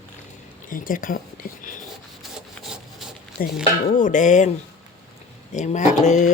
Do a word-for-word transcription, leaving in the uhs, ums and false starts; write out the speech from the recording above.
เดี๋ยวจะเคาะ แดงโอ้แดง แดงมากเลย